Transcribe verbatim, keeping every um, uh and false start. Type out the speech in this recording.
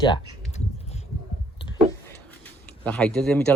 তা খাইতে যে মিঠা।